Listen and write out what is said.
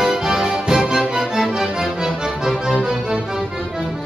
(no speech)